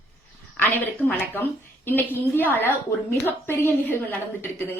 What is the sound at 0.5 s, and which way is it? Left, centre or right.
A woman's voice, left.